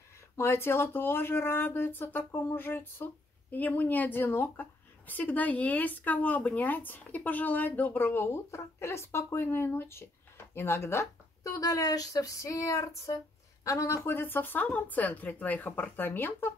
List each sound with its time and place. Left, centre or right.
0.4 s speech: left